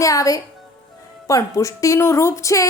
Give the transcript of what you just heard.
આવે, પણ પુષ્ટિનું રૂપ છે.